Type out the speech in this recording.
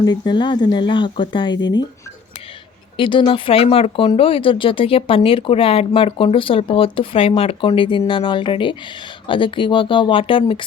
ಇದ್ನಲ್ಲ, ಅದನ್ನೆಲ್ಲ ಹಾಕ್ಕೋತಾ ಇದ್ದೀನಿ. ಇದನ್ನು ಫ್ರೈ ಮಾಡಿಕೊಂಡು ಇದ್ರ ಜೊತೆಗೆ ಪನ್ನೀರ್ ಕೂಡ ಆ್ಯಡ್ ಮಾಡಿಕೊಂಡು ಸ್ವಲ್ಪ ಹೊತ್ತು ಫ್ರೈ ಮಾಡ್ಕೊಂಡಿದ್ದೀನಿ ನಾನು ಆಲ್ರೆಡಿ. ಅದಕ್ಕೆ ಇವಾಗ ವಾಟರ್ ಮಿಕ್ಸ್.